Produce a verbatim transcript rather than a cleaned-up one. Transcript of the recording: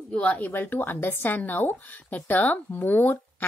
You are able to understand now the term more.